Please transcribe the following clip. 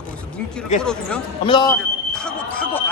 거기서 눈길을 끌어주면 갑니다. 타고 타고.